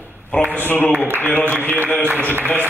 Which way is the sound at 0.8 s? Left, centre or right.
Right.